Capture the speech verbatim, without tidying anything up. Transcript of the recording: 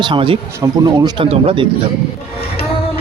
সামাজিক সম্পূর্ণ অনুষ্ঠান তোমরা দেখতে থাকো।